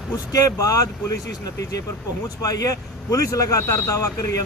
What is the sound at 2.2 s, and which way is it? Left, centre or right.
Speech, left.